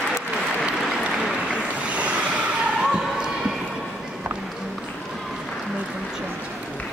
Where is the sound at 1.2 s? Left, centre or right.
Centre.